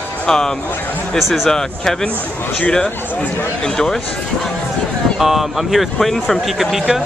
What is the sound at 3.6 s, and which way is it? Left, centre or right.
Speech, centre.